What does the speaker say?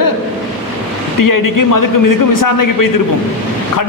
டிஐடிக்கும் அதுக்கும் இதுக்கும் விசாரணைக்கு போய்த்திருப்போம்.